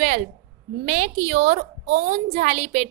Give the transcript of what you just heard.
12. Make your own jali.